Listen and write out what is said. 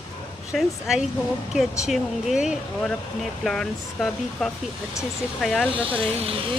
Friends, I hope कि अच्छे होंगे और अपने प्लांट्स का भी काफ़ी अच्छे से ख्याल रख रहे होंगे।